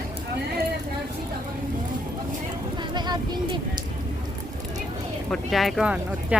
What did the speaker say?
ไม่เอาจริงดิ อดใจก่อน อดใจ